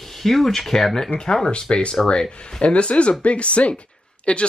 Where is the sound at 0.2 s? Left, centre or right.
Centre.